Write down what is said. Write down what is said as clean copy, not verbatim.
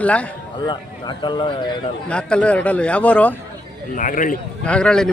ಅಲ್ಲ. ಅಲ್ಲ, ನಾಲ್ಕಲ್ಲ, ಎರಡಲ್ಲ. ನಾಲ್ಕಲ್ಲು ಎರಡಲ್ಲು. ಯಾವೂರು? ನಾಗರಳ್ಳಿ. ನಾಗರಳ್ಳಿ.